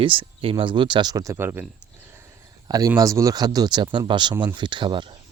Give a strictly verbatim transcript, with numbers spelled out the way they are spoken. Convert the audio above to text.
এই মাছগুলো চাষ করতে পারবেন। আর এই মাছগুলোর খাদ্য হচ্ছে আপনার ভাসমান ফিড খাবার।